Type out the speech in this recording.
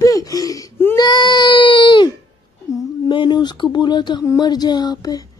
नहीं, मैंने उसको बोला था मर जाए यहाँ पे।